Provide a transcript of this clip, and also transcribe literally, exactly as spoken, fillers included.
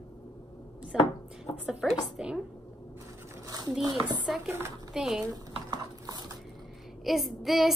So that's the first thing. The second thing is this.